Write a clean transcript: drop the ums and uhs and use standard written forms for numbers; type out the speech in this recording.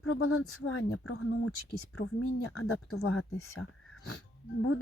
Про балансування, про гнучкість, про вміння адаптуватися. Буде.